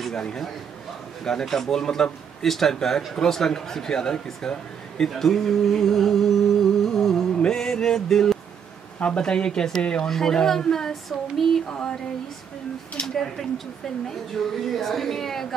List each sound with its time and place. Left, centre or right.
1.2 s speech: centre
5.1 s music: centre
9.0 s speech: centre
11.7 s speech: centre
13.0 s speech: centre